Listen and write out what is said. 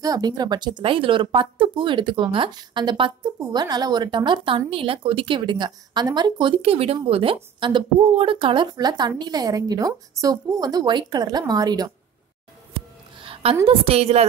அப்படிங்கிற பட்சத்தில் இதில் ஒரு 10 பூ எடுத்துக்கோங்க. அந்த 10 பூவை நல்லா ஒரு டம்ளர் தண்ணியில் கொதிக்க விடுங்க. அந்த மாதிரி கொதிக்க விடும்போது அந்த பூவோட கலர் ஃபுல்லாக தண்ணியில் இறங்கிடும். ஸோ பூ வந்து ஒயிட் கலரில் மாறிடும். அந்த ஸ்டேஜில்.